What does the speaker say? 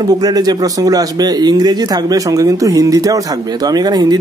বুকলেটে যে প্রশ্নগুলো আসবে ইংরেজি থাকবে, সঙ্গে কিন্তু হিন্দিতেও থাকবে। তো আমি এখানে হিন্দি।